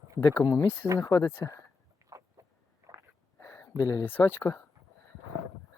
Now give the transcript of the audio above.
В дикому місці знаходиться. Біля лісочку.